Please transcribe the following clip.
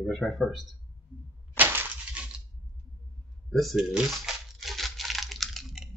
We're going to try first. This is